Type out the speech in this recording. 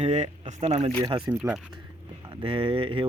हे असतं ना, म्हणजे हा सिंपला हे.